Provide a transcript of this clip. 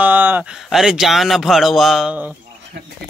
अरे जा ना भड़वा।